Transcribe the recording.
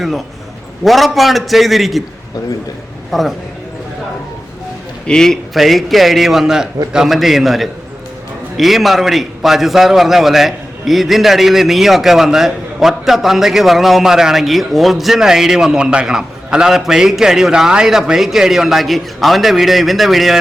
ഉറപ്പാണ് ചെയ്തിരിക്കും. പറഞ്ഞു. ഈ ഫേക്ക് ID വന്ന് കമൻറ്റ് ചെയ്യുന്നവർ ഈ മറുപടി ഇപ്പം അജി സാറ് പറഞ്ഞ പോലെ ഇതിന്റെ അടിയിൽ നീയൊക്കെ വന്ന് ഒറ്റ തന്തയ്ക്ക് പറഞ്ഞവന്മാരാണെങ്കിൽ ഒറിജിനൽ ID വന്ന് ഉണ്ടാക്കണം. അല്ലാതെ ഫേക്ക് ID 1000 fake ID ഉണ്ടാക്കി അവന്റെ വീഡിയോ ഇവന്റെ വീഡിയോ.